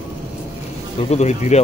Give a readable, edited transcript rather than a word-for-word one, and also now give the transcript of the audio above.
रुको थोड़ी धीरे।